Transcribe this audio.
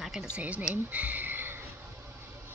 Not gonna say his name.